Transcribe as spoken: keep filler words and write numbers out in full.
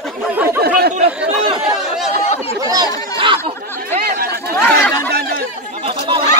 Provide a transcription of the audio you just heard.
Tulak, tulak mo! Dan, dan, dan.